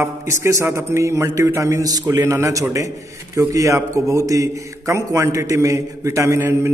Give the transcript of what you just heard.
आप इसके साथ अपनी मल्टीविटामिन्स को लेना ना छोड़ें, क्योंकि ये आपको बहुत ही कम क्वांटिटी में विटामिन एंड।